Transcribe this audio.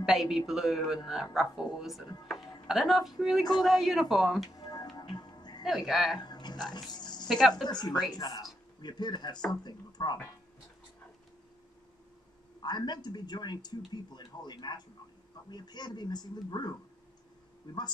Baby blue and the ruffles, and I don't know if you can really call that a uniform. There we go. Nice. Pick up the Bless you, my priest. child. We appear to have something of a problem. I am meant to be joining two people in holy matrimony, but we appear to be missing the groom. We must